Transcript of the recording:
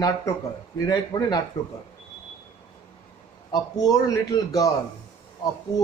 নাট্যকার, প্লেরাইট মানে নাট্যকার। A poor little girl, a poor.